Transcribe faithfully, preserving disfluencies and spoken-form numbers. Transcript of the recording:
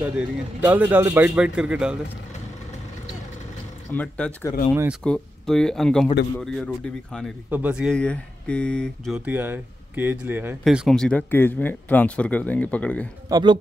दे रही हैं, डाल दे डाल दे, बाइट बाइट करके डाल दे। अब मैं टच कर रहा हूँ ना इसको तो ये अनकंफर्टेबल हो रही है, रोटी भी खा नहीं रही। तो बस यही है कि ज्योति आए, केज ले आए, फिर इसको हम सीधा केज में ट्रांसफ़र कर देंगे पकड़ के। आप लोग।